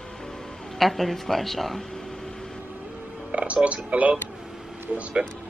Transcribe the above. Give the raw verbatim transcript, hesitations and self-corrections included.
After this class, y'all. Hello.